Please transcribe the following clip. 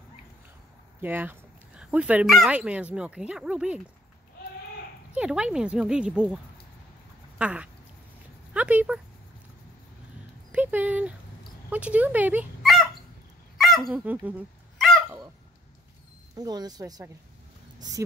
Yeah. We fed him the white man's milk and he got real big. Yeah, the white man's milk, did you, boy? Ah. Hi, Peeper. Peepin'. What you doing, baby? Hello. I'm going this way so I can see.